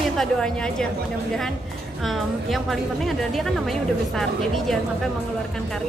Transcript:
Minta doanya aja, mudah-mudahan yang paling penting adalah dia kan namanya udah besar, jadi jangan sampai mengeluarkan karya.